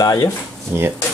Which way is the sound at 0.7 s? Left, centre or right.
Right.